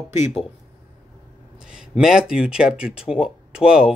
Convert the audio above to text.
People. Matthew chapter 12,